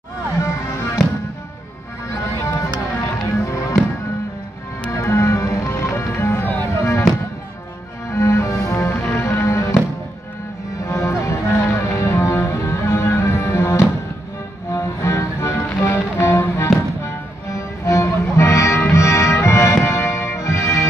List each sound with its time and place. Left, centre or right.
0.4 s music: left
3.3 s music: left
4.9 s music: left
6.8 s music: left
8.1 s music: left
10.9 s music: left